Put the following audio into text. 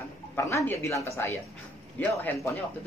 Pernah dia bilang ke saya, dia handphonenya waktu itu.